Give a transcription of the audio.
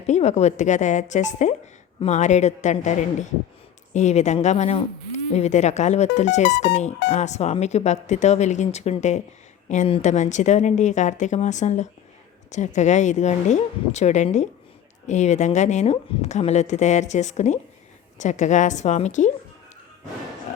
ఒక ఒత్తిగా తయారు చేస్తే మారేడొత్తి అంటారండి. ఈ విధంగా మనం వివిధ రకాల ఒత్తులు చేసుకుని ఆ స్వామికి భక్తితో వెలిగించుకుంటే ఎంత మంచిదోనండి ఈ కార్తీక మాసంలో. చక్కగా ఇదిగోండి చూడండి, ఈ విధంగా నేను కమలొత్తి తయారు చేసుకుని చక్కగా ఆ స్వామికి.